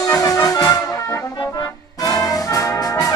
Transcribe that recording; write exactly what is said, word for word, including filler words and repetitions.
(no speech)